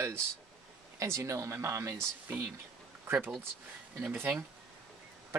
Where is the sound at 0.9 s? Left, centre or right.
Right.